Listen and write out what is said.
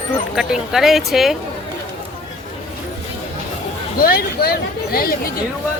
Fruit cutting કરે છે. ગોયરું ગોયરું લઈ લે બીજું.